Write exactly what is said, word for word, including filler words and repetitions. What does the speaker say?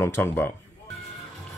I'm talking about.